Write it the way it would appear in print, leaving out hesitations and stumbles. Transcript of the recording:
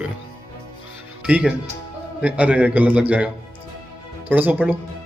ठीक है, नहीं, अरे गलत लग जाएगा, थोड़ा सा ऊपर लो।